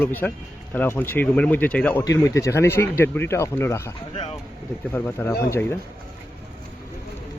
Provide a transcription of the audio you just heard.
Officer, তারা এখন সেই রুমের মধ্যে চাইরা, ওটির মধ্যে যেখানে সেই ডেড বডিটা এখনো রাখা, দেখতে পারবা তারা এখন যাইরা।